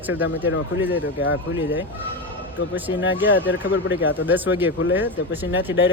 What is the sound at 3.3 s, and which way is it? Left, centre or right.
Speech, centre.